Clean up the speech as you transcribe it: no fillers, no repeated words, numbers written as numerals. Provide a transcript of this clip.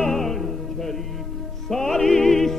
Angeli.